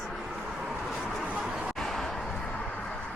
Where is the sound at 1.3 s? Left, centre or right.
Centre.